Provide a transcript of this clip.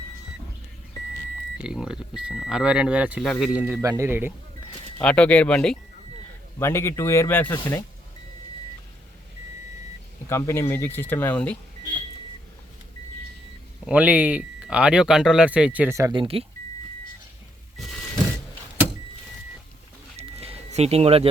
Reading కూడా చూపిస్తున్నాను. 62,000 చిల్లర తిరిగింది బండి. Reading auto gear బండి. బండికి 2 ఎయిర్ బ్యాగ్స్ వచ్చినాయి. కంపెనీ మ్యూజిక్ సిస్టమే ఉంది. ఓన్లీ ఆడియో కంట్రోలర్సే ఇచ్చారు సార్ దీనికి. సీటింగ్ కూడా.